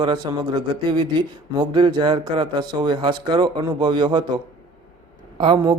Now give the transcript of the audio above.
દ્વારા સમગ્ર ગતિવિધિ મોકડ્રીલ જાહેર કરાતા સૌએ હાશકારો અનુભવ્યો હતો. આ મોક.